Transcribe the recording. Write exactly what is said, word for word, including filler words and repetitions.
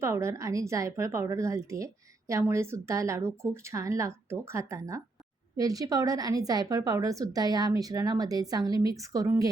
Powder आणि जायफळ powder घालते, यामुळे सुद्धा लाडू खूप छान लागतो खाताना. वेलची पावडर आणि जायफळ पावडरसुद्धा या मिश्रणामध्ये चांगली मिक्स करून घ्यायची.